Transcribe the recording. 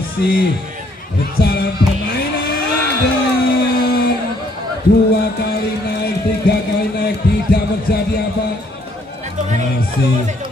Masih berjalan permainan dan dua kali naik, tiga kali naik, tidak menjadi apa. Masih.